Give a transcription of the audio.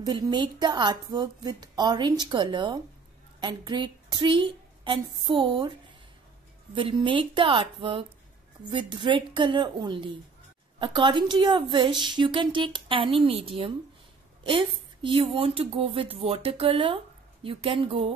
will make the artwork with orange color and grade 3 and 4 will make the artwork with red color only. According to your wish, you can take any medium. If you want to go with watercolor, you can go.